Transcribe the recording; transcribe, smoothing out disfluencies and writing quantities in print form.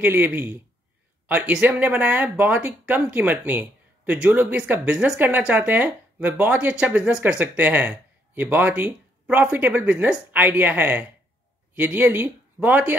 के लिए भी। और इसे हमने बनाया है बहुत ही कम कीमत में, तो जो लोग भी इसका बिजनेस करना चाहते हैं वह बहुत ही अच्छा बिजनेस कर सकते हैं। ये बहुत ही profitable business idea है। ये रियली बहुत ही।